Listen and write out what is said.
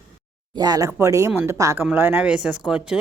యాలక పొడి ముందు పాకంలో అయినా వేసేసుకోవచ్చు.